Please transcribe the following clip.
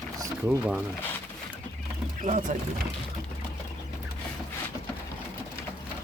Skubany. Wracaj tu.